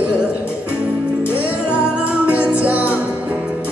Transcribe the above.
Era la metà.